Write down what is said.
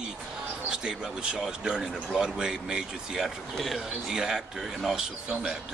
Stayed right with Charles Durning, a Broadway major theatrical actor and also film actor.